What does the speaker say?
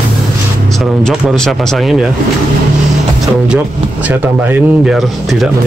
Sarung jok baru saya pasangin ya. Sarung jok saya tambahin biar tidak.